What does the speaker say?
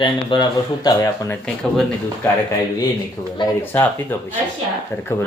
ટાઈમે બરાબર સુતા હોય, આપણને કંઈ ખબર નહીં દૂધ કારે કાઢ્યું એ નહીં ખબર. ડાયરેક્ટ ચા પીધો પછી ત્યારે ખબર.